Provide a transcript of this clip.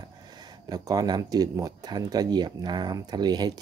แล้วก็น้ำจืดหมดท่านก็เหยียบน้ำทะเลให้